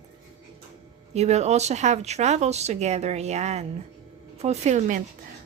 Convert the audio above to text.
You will also have travels together. Yan. Fulfillment.